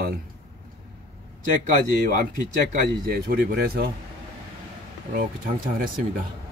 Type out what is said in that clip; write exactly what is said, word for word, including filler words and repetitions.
잭까지, 완피 잭까지 이제 조립을 해서 이렇게 장착을 했습니다.